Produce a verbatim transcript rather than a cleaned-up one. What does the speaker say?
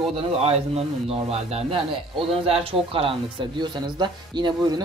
Odanız aydınlanır normalden de. Hani odanız eğer çok karanlıksa diyorsanız da yine bu ürünü.